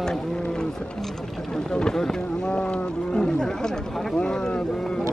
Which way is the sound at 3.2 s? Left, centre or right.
Centre.